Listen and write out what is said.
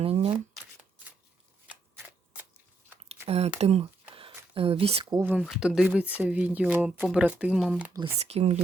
Тим військовим, хто дивиться відео, побратимам, близьким людям.